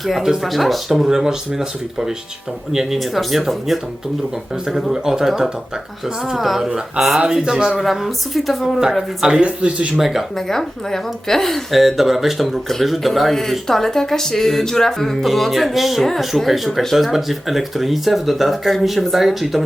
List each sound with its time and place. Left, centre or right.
0.4 s speech: centre
4.6 s speech: centre
7.8 s speech: centre
9.4 s speech: right
10.0 s speech: centre
10.3 s a woman's voice: centre
11.8 s speech: centre